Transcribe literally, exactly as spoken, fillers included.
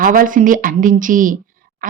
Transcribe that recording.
కావాల్సింది అందించి.